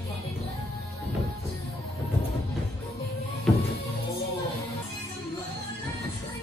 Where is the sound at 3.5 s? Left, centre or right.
Centre.